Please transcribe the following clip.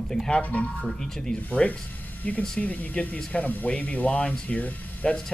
Something happening for each of these bricks. You can see that you get these kind of wavy lines here. That's